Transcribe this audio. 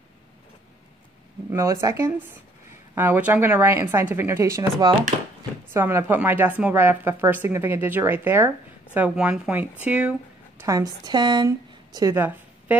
Milliseconds, which I'm going to write in scientific notation as well. So I'm going to put my decimal right after the first significant digit right there. So 1.2 times 10 to the